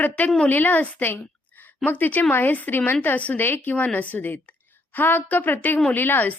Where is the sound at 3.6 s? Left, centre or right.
Left.